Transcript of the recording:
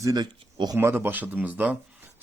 İzniyle okumaya da başladığımızda.